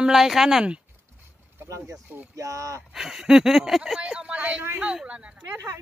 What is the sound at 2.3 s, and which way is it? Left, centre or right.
Speech, right.